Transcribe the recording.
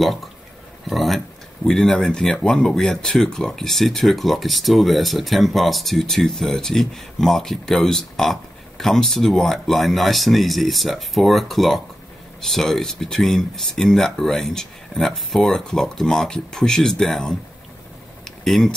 O'clock, right? We didn't have anything at 1, but we had 2 o'clock. You see, 2 o'clock is still there, so 10 past 2, 2:30. Market goes up, comes to the white line, nice and easy. It's at 4 o'clock, so it's in that range, and at 4 o'clock the market pushes down into